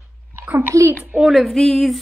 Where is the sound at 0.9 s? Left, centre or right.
Right.